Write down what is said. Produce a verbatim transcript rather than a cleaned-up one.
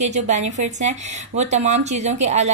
जो बेनिफिट्स हैं वो तमाम चीज़ों के अलग।